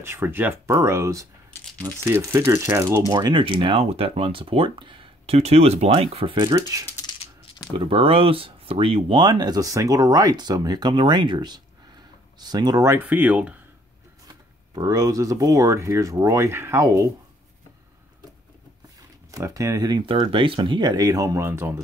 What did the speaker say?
For Jeff Burroughs. Let's see if Fidrych has a little more energy now with that run support. 2-2 is blank for Fidrych. Go to Burroughs. 3-1 as a single to right. So here come the Rangers. Single to right field. Burroughs is aboard. Here's Roy Howell. Left-handed hitting third baseman. He had 8 home runs on the